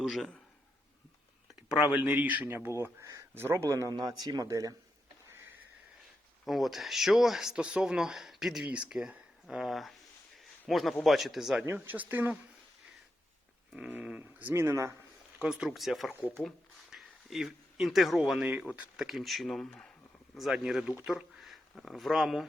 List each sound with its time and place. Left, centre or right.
0.0 s a man's voice: centre
1.9 s speech: centre
2.8 s a sound: right
3.3 s speech: right
3.8 s speech: right
6.4 s speech: centre
11.6 s speech: right
13.7 s speech: centre; by 14.9 s right
15.4 s speech: centre